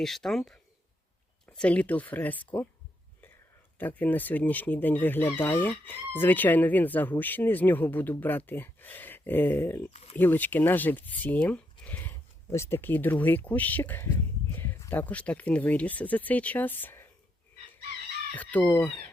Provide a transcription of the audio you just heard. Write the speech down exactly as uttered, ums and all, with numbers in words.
Штамп. Це Little Fresco. Так він на сьогоднішній день виглядає. Звичайно, він загущений, з нього буду брати е, гілочки на живці. Ось такий другий кущик. Також так він виріс за цей час. Хто